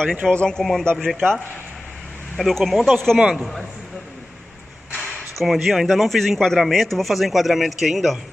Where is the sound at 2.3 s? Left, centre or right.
Centre.